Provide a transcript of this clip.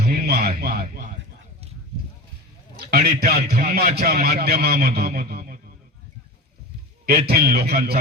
धम्म आहे आणि त्या धम्माच्या माध्यमामधून येथील लोकांचा.